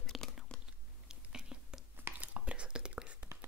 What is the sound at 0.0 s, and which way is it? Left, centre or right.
Biting, centre.